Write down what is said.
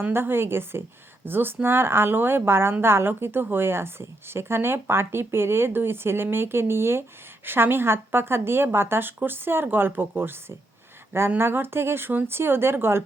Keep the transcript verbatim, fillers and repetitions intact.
সন্ধ্যা হয়ে গেছে। জ্যোৎস্নার আলোয় বারান্দা আলোকিত হয়ে আছে। সেখানে পাটি পেরে দুই ছেলে মেয়েকে নিয়ে স্বামী হাত পাখা দিয়ে বাতাস করছে আর গল্প করছে। রান্নাঘর থেকে শুনছি ওদের গল্প।